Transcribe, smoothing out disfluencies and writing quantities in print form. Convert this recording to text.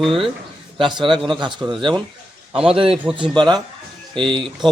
রাস্তাটা কোনো কাজ করে না। যেমন আমাদের এই পশ্চিমপাড়া এই।